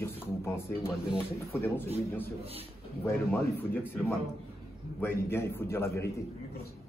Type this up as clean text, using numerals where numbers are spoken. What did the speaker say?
Dire ce que vous pensez ou à dénoncer. Il faut dénoncer, oui, bien sûr. Vous voyez le mal, il faut dire que c'est le mal. Vous voyez le bien, il faut dire la vérité.